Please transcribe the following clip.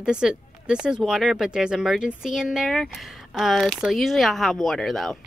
This is water, but there's Emergen-C in there. So usually I'll have water though.